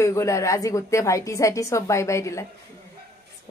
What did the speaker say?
হৈ গ'ল আৰু আজি গোটেই ভাইটি চাইটি চব বাই বাই দিলে।